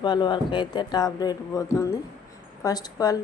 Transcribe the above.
రూపాయల వరకు అయితే టాప్ రేటు పోతుంది. First quality.